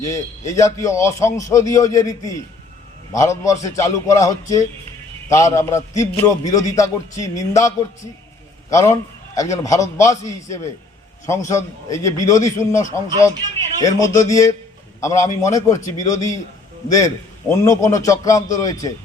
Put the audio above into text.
যে এ জাতীয় অসংসদীয় যে রীতি ভারতবর্ষে চালু করা হচ্ছে তার আমরা তীব্র বিরোধিতা করছি, নিন্দা করছি। কারণ একজন ভারতবাসী হিসেবে সংসদ, এই যে বিরোধী শূন্য সংসদ, এর মধ্য দিয়ে আমি মনে করছি বিরোধীদের অন্য কোনো চক্রান্ত রয়েছে।